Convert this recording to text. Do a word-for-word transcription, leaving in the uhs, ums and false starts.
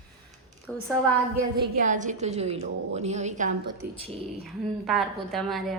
તો સવા અગિયાર થઈ ગયા આજે તો, જોઈ લો. અને હવે કામ પત્યું છે. પાર પોતા માર્યા.